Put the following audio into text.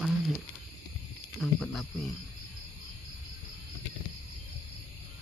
បាននេះនឹងបដាប់វា។